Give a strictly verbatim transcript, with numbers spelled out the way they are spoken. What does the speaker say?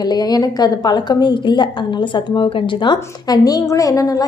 இல்லையா? எனக்கு அது பழக்கமே இல்லை, அதனால சத்து மாவு கஞ்சி தான். அண்ட் நீங்களும் என்னென்னலாம்